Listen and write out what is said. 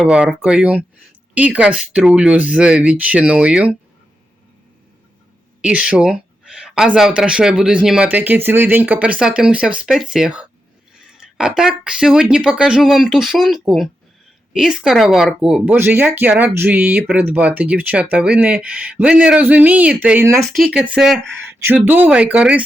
Варкою і каструлю з ветчиною. І що? А завтра що я буду знімати, як я цілий день коперсатимуся в спеціях? А так, сьогодні покажу вам тушонку і скороварку. Боже, як я раджу її придбати, дівчата. Ви не розумієте, і наскільки це чудова і корисна.